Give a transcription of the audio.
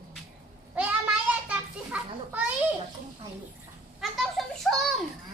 เฮ้ยเอามาอย่าจับสิคะเฮ้ย เราชุ่มไฟลูก มันต้องชุ่มๆ